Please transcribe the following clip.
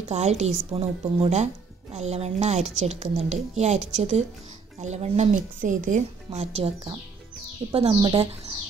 1/4 teaspoon ഉപ്പും കൂടെ നല്ലവണ്ണം അരിച്ചെടുക്കുന്നുണ്ട്. ഈ അരിച്ചത് നല്ലവണ്ണം മിക്സ് ചെയ്ത് മാറ്റി വെക്കാം. ഇപ്പോൾ നമ്മുടെ